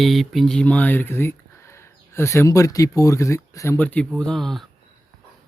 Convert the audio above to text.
பிஞ்சியுமா இருக்குது. செம்பருத்தி பூ இருக்குது. செம்பருத்தி பூ தான்.